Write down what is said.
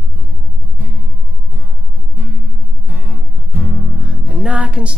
And I can